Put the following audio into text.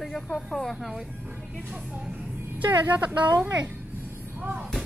ទៅយកខោខោហើយចេះយកទឹកដូងឯង។